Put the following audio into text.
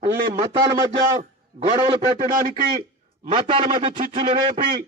మతాల మధ్య గొడవలు పెట్టడానికి, మతాల మధ్య చిచ్చులు రేపి.